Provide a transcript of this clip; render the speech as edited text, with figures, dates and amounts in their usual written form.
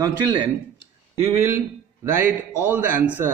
Now children, you will write all the answer.